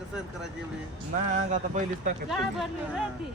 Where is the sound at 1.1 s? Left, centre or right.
Right.